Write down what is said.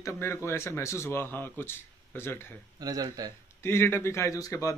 तब मेरे को ऐसा महसूस हुआ, हाँ कुछ रिजल्ट है। रिजल्ट है। तीसरी डब्बी खाई तो उसके बाद।